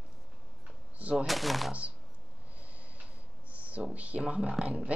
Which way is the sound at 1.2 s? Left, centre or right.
Centre.